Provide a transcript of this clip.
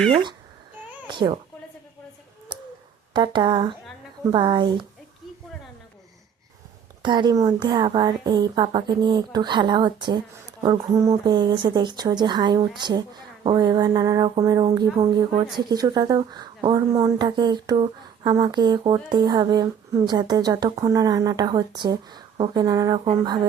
দিয়ে খেও। Tata, bye. তারই মধ্যে আবার এই পাপাকে নিয়ে একটু খেলা হচ্ছে। ওর ঘুমও পেয়ে গেছে, দেখছো যে হাই উঠছে। ও এবার নানা রকমের অঙ্গি ভঙ্গি করছে। কিছুটা তো ওর মনটাকে একটু আমাকে করতেই হবে, যাতে যতক্ষণ না রান্নাটা হচ্ছে ওকে নানা রকমভাবে।